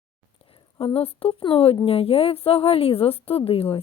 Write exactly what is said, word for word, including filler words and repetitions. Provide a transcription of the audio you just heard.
А наступного дня я і взагалі застудилась.